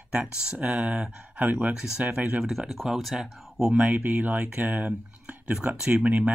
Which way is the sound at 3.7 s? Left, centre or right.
Right.